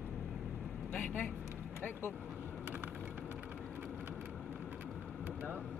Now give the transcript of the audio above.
Đây, đây, đây cô. Đó.